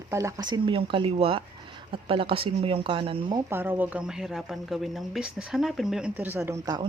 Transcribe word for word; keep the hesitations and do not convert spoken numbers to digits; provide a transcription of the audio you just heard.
Palakasin mo yung kaliwa at palakasin mo yung kanan mo para wag kang mahirapan gawin ng business. Hanapin mo yung interesadong tao.